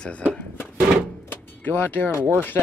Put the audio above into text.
Go out there and wash that.